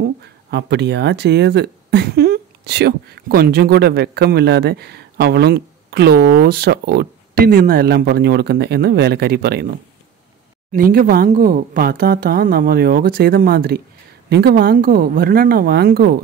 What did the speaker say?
அப்படியா ചെയ്യത്. ഷോ, കൊഞ്ചം കൂടെ വെക്കമില്ലാതെ അവളും ക്ലോസ് ഒട്ടി നിന്നെല്ലാം പറഞ്ഞു കൊടുക്കുന്നത് എന്ന് വേലക്കാരി പറയുന്നു. നീങ്ക വാങ്കോ, പാത്താ താ നമ്മൾ യോഗ ചെയ്ത മാതിരി. നീങ്ക വാങ്കോ, വരുണണ്ണ വാങ്കോ.